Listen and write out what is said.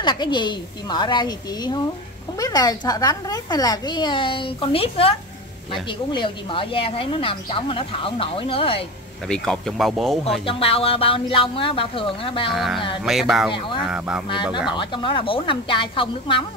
Là cái gì? Chị mở ra thì chị không biết là sợ rắn rết hay là cái con nít nữa. Mà chị cũng liều chị mở ra thấy nó nằm trong mà nó thở không nổi nữa rồi. Tại vì cột trong bao bố hay cột trong bao ni lông á, bao thường á, bao mấy bao á, bao mà nó gạo. Bỏ trong đó là 4-5 chai không nước mắm.